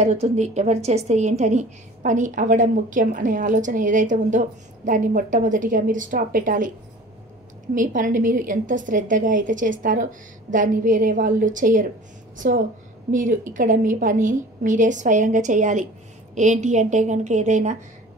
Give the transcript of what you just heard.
జరుగుతుంది. ఎవరు చేస్తే ఏంటని పని అవ్వడం ముఖ్యం అనే ఆలోచన ఏదైతే ఉందో దాన్ని మొట్టమొదటిగా మీరు స్టాప్ పెట్టాలి. మీ పనిని మీరు ఎంత శ్రద్ధగా అయితే చేస్తారో దాన్ని వేరే వాళ్ళు చేయరు. సో మీరు ఇక్కడ మీ పని మీరే స్వయంగా చేయాలి. ఏంటి అంటే కనుక ఏదైనా.